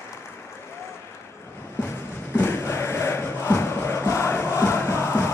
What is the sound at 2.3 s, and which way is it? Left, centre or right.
Crowd, left.